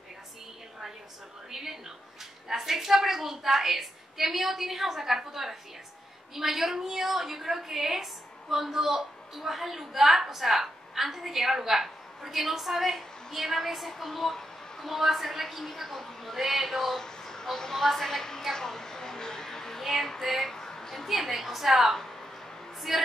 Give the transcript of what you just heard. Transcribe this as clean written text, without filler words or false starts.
Pega así el rayo de sol horrible, no. La sexta pregunta es, ¿qué miedo tienes a sacar fotografías? Mi mayor miedo yo creo que es cuando tú vas al lugar, o sea, antes de llegar al lugar, porque no sabes bien a veces cómo va a ser la química con tus modelos o cómo va a ser la química con tu cliente, ¿entienden? O sea, si de